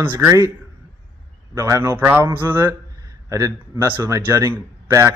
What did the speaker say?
Runs great. Don't have no problems with it. I did mess with my jetting back.